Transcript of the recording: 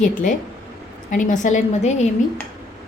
घेतलं आहे आणि मसाल्यांमध्ये हे मी.